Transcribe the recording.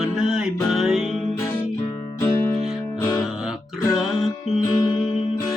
ได้ไหม หากรัก